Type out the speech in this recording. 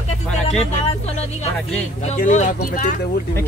Que si te la mandaban, solo diga sí. ¿A quién le iba a competir de último?